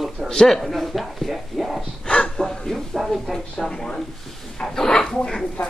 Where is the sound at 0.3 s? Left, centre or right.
Centre.